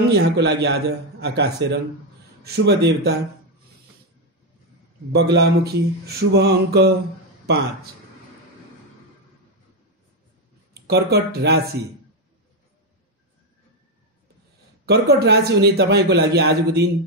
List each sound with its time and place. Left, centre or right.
0.1 s a man's voice: right
5.1 s a man's voice: right
10.7 s speech: right
14.9 s a man's voice: right